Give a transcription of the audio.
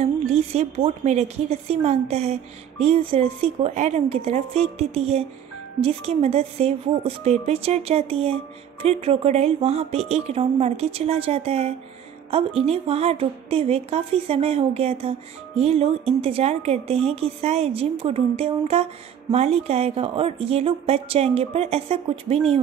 ली से बोट में रखी रस्सी मांगता है। ली उस रस्सी को एडम की तरफ फेंक देती है, जिसकी मदद से वो उस पेड़ पर चढ़ जाती है। फिर क्रोकोडाइल वहाँ पे एक राउंड मार के चला जाता है। अब इन्हें वहाँ रुकते हुए काफ़ी समय हो गया था। ये लोग इंतज़ार करते हैं कि शायद जिम को ढूंढते उनका मालिक आएगा और ये लोग बच जाएंगे, पर ऐसा कुछ भी नहीं।